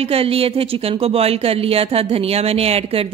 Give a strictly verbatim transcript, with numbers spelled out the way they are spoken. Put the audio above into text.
कर लिए थे, चिकन को बॉईल कर लिया था, धनिया मैंने ऐड कर।